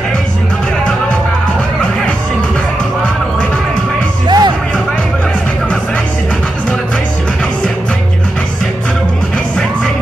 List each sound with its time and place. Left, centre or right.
4.3 s music: right